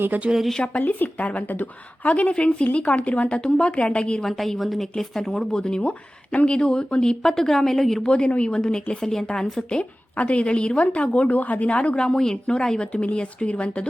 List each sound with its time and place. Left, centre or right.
0.1 s speech: right
0.8 s a woman's voice: left
2.3 s a woman's voice: left
4.2 s a woman's voice: centre; by 7.2 s left
7.2 s speech: centre
8.0 s a woman's voice: left
10.2 s a woman's voice: left
11.9 s a woman's voice: centre; by 13.8 s left